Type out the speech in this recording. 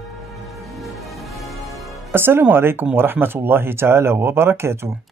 السلام عليكم ورحمة الله تعالى وبركاته.